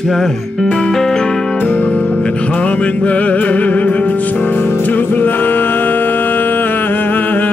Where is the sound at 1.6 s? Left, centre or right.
Left.